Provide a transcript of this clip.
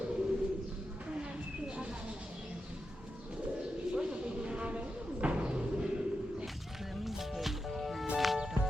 ตรงนั้นคืออะไร โอ้ยไปดูมาแล้ว คือไม่มีเพลง